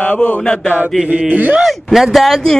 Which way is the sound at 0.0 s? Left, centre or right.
Left.